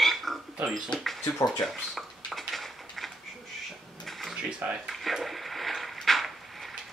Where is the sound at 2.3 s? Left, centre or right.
Centre.